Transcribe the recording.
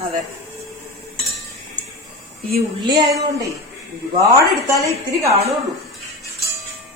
അതെ, ഈ ഉള്ളി ആയതുകൊണ്ടേ ഒരുപാട് എടുത്താലേ ഇത്തിരി കാണുള്ളൂ.